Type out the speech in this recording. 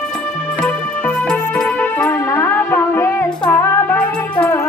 पढ्न पाउने सबैको।